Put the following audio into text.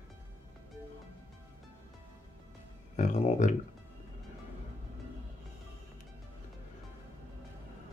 Elle est vraiment belle.